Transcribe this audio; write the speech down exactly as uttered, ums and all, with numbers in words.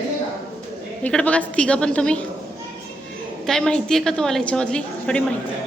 इकडे बघा तिघं पण तुम्ही. काय माहिती आहे का तुम्हाला ह्याच्यामधली थोडी माहिती?